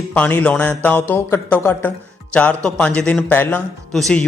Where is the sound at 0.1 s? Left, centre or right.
Centre.